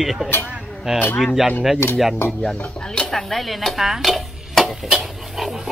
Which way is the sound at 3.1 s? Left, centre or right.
Centre.